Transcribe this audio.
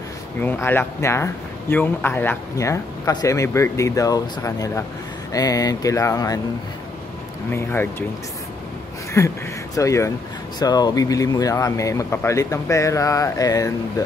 Yung alak niya, kasi may birthday daw sa kanila. And kailangan may hard drinks. So, yun. So, bibili muna kami, magpapalit ng pera, and